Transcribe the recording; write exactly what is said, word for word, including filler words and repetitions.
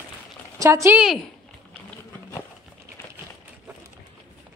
चाची।